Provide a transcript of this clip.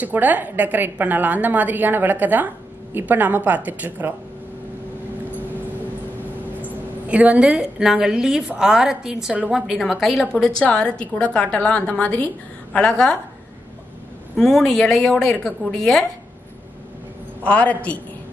கூட டெக்கரேட் பண்ணலாம். அந்த மாதிரியான விளக்கை தான் இப்போ நாம் பார்த்துட்ருக்குறோம். இது வந்து நாங்கள் லீஃப் ஆரத்தின்னு சொல்லுவோம். இப்படி நம்ம கையில் பிடிச்ச ஆரத்தி கூட காட்டலாம். அந்த மாதிரி அழகாக 3 இலையோடு இருக்கக்கூடிய ஆரத்தி.